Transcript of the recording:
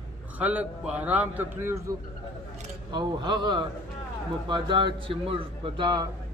خلک په آرام ته پرېږدو او هغه مفادات چې موږ په دا.